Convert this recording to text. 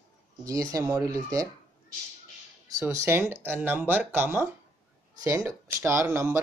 GSM module is there. So send a number comma send star number.